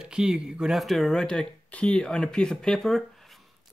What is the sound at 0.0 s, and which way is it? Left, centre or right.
Speech, centre.